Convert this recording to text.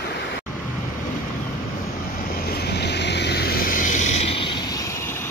(no speech)